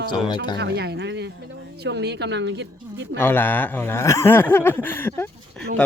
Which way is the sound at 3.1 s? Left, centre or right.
Centre.